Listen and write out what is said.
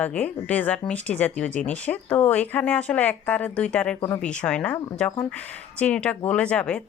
লাগে ডেজার্ট মিষ্টি জাতীয় জিনিসে। তো এখানে আসলে এক তারের দুই তারের কোনো বিষয় না, যখন চিনিটা গলে যাবে।